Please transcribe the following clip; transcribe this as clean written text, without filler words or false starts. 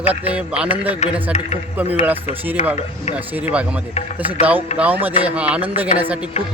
भागात ते आनंद घेण्यासाठी खूप कमी वेळ असतो शहरी भागामध्ये. तसे गावामध्ये हा आनंद घेण्यासाठी खूप.